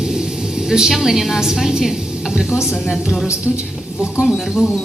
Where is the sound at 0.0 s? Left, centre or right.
Centre.